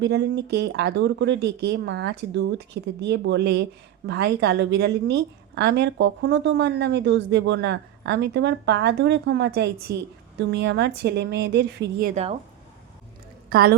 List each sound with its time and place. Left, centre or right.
0.0 s speech: right
13.5 s a woman's voice: right